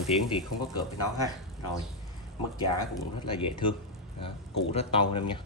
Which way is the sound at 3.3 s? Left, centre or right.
Centre.